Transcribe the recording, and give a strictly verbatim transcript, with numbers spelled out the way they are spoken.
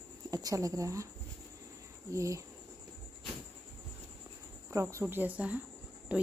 अच्छा लग रहा है। ये फ्रॉक सूट जैसा है। तो।